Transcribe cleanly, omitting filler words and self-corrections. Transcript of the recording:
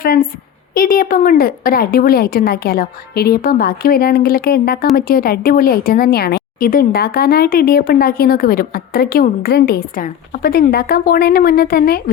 Friends, idiyappam കൊണ്ട് ഒരു അടിപൊളി ഐറ്റം ഉണ്ടാക്കിയാലോ? ഇടിയപ്പം ബാക്കി വരികയാണെങ്കിലൊക്കെ ഉണ്ടാക്കാൻ പറ്റിയ ഒരു അടിപൊളി ഐറ്റം തന്നെയാണ്. ഇത് ഉണ്ടാക്കാനായിട്ട് ഇടിയപ്പം ഉണ്ടാക്കിയെന്നൊക്കെ വരും, അത്രയ്ക്ക് ഉഗ്രൻ ടേസ്റ്റാണ്. അപ്പോൾ ഇത് ഉണ്ടാക്കാൻ പോണതിന് മുന്നേ തന്നെ